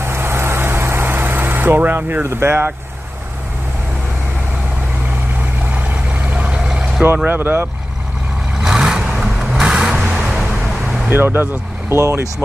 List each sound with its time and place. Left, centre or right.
0.0 s vehicle: right
2.2 s speech: right
5.8 s vehicle: right
7.3 s speech: right
8.6 s vehicle: centre
11.1 s speech: right
11.9 s speech: right